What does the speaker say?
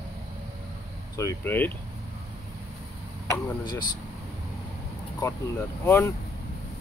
Sorry, braid. I'm gonna just cotton that on.